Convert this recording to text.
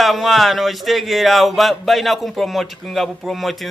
Mwana, okitegeera, awo balina kumpromotinga bupromoting.